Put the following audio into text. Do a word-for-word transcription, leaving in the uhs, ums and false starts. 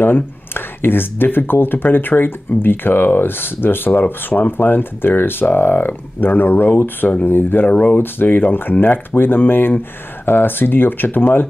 Done. It is difficult to penetrate because there's a lot of swampland. There's uh, there are no roads, and if there are roads, they don't connect with the main uh, city of Chetumal.